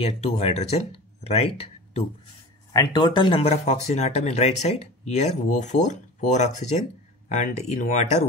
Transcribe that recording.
Here 2 hydrogen, right 2. And total number of oxygen atom in right side, here O4, 4 oxygen, and in water